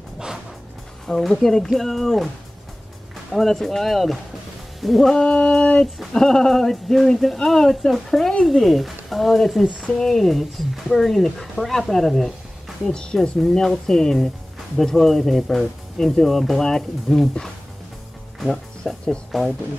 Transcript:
Oh, look at it go. Oh, that's wild. What? Oh, it's doing so, oh, it's so crazy. Oh, that's insane. It's just burning the crap out of it. It's just melting the toilet paper into a black goop. Not satisfied.